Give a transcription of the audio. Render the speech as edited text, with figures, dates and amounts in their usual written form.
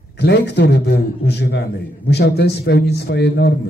Klej, który był używany, musiał też spełnić swoje normy.